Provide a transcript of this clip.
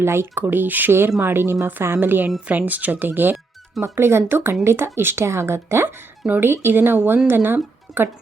Like ಕೊಡಿ, share ಮಾಡಿ ನಿಮ್ಮ family and friends ಜೊತೆಗೆ. ಮಕ್ಕಳಿಗಂತೂ ಖಂಡಿತ ಇಷ್ಟ ಆಗುತ್ತೆ. ನೋಡಿ, ಇದನ್ನು ಒಂದನ್ನು ಕಟ್.